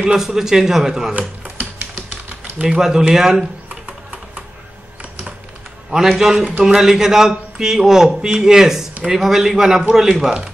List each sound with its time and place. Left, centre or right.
0.1 s a man's voice: centre
1.1 s a sound: right
2.6 s a man's voice: centre
5.9 s a man's voice: centre